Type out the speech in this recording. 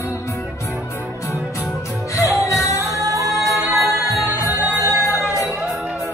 And I.